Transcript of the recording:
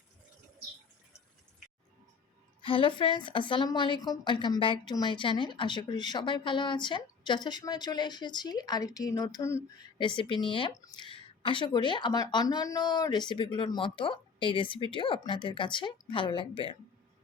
Hello friends, আসসালামু আলাইকুম। Welcome back to my channel. আশা করি সবাই ভালো আছেন। যথাসময়ে চলে এসেছি আরেকটি নতুন রেসিপি নিয়ে। আশা করি আমার অন্যান্য রেসিপিগুলোর মতো এই রেসিপিটিও আপনাদের কাছে ভালো লাগবে।